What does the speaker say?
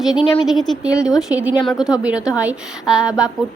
যেদিনই আমি দেখেছি তেল দেবো সেদিনই আমার কোথাও বেরোতে হয় বা।